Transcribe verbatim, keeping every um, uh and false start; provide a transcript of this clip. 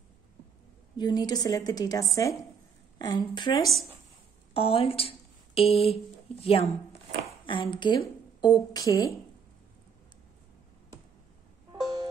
You need to select the data set and press Alt A M and give OK.